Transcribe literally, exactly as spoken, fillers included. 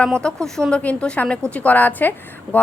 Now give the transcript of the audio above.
মতো খুব সুন্দর কিন্তু সামনে কুচি করা আছে।